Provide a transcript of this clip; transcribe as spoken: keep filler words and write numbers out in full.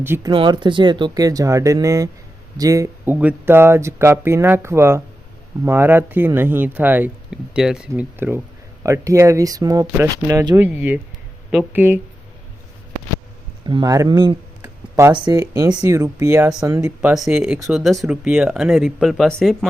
જીકનો અર્થ છે તો કે ઝાડને જે ઉગતા જ કાપી નાખવા મારાથી નહીં થાય. વિદ્યાર્થી મિત્રો, અઠ્યાવીસમો પ્રશ્ન જોઈએ તો કે માર્મિક પાસે એંસી રૂપિયા, સંદીપ પાસે એકસો દસ રૂપિયા અને રિપલ પાસે.